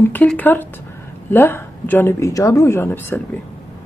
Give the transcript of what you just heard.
كل كرت له جانب إيجابي وجانب سلبي.